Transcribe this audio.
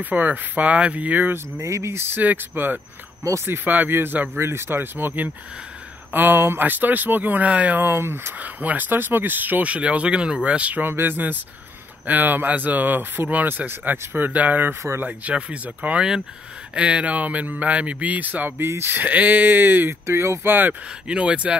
For 5 years, maybe 6, but mostly 5 years I've really started smoking. I started smoking when I started smoking socially. I was working in the restaurant business as a food wellness expert dieter for like Jeffrey Zakarian, and in Miami Beach, South Beach. Hey, 305, you know where it's at.